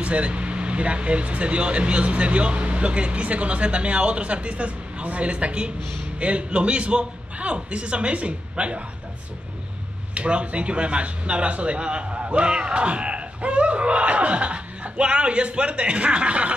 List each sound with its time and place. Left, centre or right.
0.0 s speech: right
10.1 s speech: right